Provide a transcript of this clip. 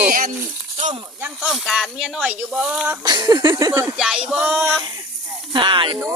อันต้องยังต้องการเมียน้อยอยู่บ่ เปิดใจบ่